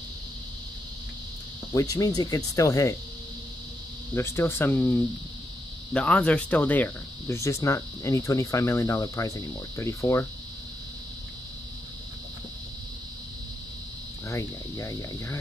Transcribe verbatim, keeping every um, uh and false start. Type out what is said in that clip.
Which means it could still hit. There's still some... The odds are still there. There's just not any twenty-five million dollar prize anymore. thirty-four. Ay, ay, ay, ay, ay.